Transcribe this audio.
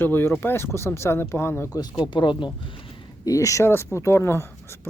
Європейську самця непогано, якогось такого породного. І ще раз повторно.